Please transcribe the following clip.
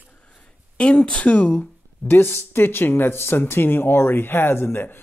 into this stitching that Santini already has in there.